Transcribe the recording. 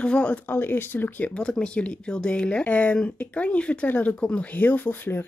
Geval het allereerste lookje wat ik met jullie wil delen. En ik kan je vertellen, er komt nog heel veel fleur.